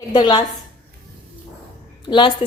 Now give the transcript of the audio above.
The glass. Glass.